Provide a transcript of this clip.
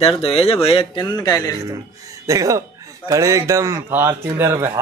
दर्द है जब एक टन का ले रहे तुम। देखो खड़े एकदम फॉर्च्यूनर में।